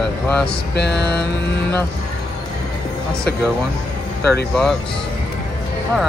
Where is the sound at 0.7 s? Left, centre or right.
Left.